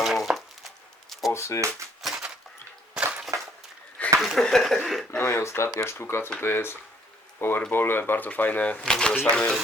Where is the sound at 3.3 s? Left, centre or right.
Right.